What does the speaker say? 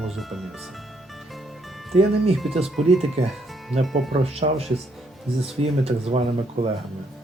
Зупинився. Та я не міг піти з політики, не попрощавшись зі своїми так званими колегами.